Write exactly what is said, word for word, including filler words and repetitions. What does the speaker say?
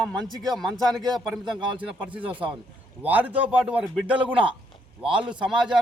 మంచికే మంచానికే పరిమితం కావాల్సిన పరిస్థితి వస్తూ ఉంది. వారితో పాటు వారి బిడ్డలు కూడా వాళ్ళు సమాజాన్ని.